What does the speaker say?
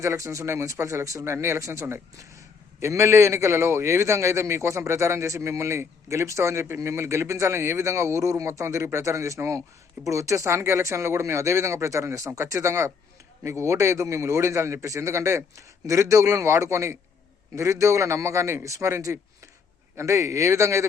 Elections ఉన్నాయి, municipal elections ఉన్నాయి, అన్ని ఎలక్షన్స్ ఉన్నాయి. ఎమ్మెల్యే ఎన్నికలలో ఏ విధంగా అయితే మీకోసం ప్రచారం చేసి మిమ్మల్ని గెలిపిస్తామని చెప్పి మిమ్మల్ని గెలిపించాలని ఏ విధంగా ఊరూరు మొత్తం తిరిగి ప్రచారం చేసినామో, ఇప్పుడు వచ్చే స్థానిక ఎలక్షన్లో కూడా మేము అదే విధంగా ప్రచారం చేస్తాం. ఖచ్చితంగా మీకు ఓటేయద్దు, మిమ్మల్ని ఓడించాలని చెప్పేసి. ఎందుకంటే నిరుద్యోగులను వాడుకొని నిరుద్యోగుల నమ్మకాన్ని విస్మరించి, అంటే ఏ విధంగా అయితే.